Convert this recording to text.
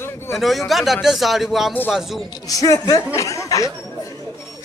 Eno Uganda tezaalibwamu bazungu.